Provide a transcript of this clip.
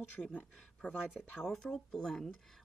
Treatment provides a powerful blend.